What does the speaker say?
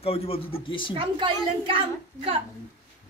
Cody will do the guessing. Come, Kylan, come. Come.